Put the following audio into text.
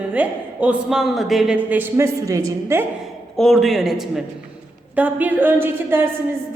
Ve Osmanlı devletleşme sürecinde ordu yönetimi. Daha bir önceki dersimizde.